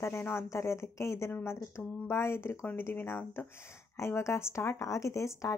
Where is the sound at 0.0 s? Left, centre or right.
Left.